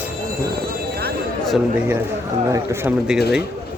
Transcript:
চলুন দেখি আমরা একটু সামনের দিকে যাই।